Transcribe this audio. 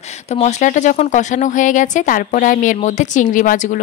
তো মশলাটা যখন কষানো হয়ে গেছে তারপরে আমি এর মধ্যে চিংড়ি মাছগুলো।